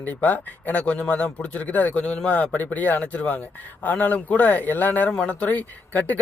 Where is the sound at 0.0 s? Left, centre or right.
Left.